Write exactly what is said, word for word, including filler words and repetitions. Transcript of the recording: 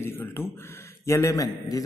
Equal to L M N. These.